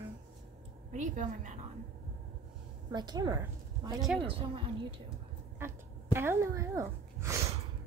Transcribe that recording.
What are you filming that on? My camera. Why don't you just film it on YouTube? I don't know how.